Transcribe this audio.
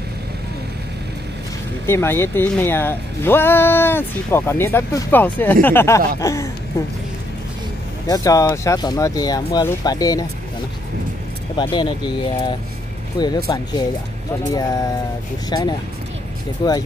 Tej mas yog tej neeg luag ntxhi pom kom niag dawb paug paug xwb. Nyob rau sab tom no ces muaj lub pas dej na, lub pas dej no ces kuj yog lub pas ntses yom, raws li kuv saib na, ces kuj.